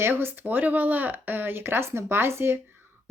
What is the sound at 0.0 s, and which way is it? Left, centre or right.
Speech, right.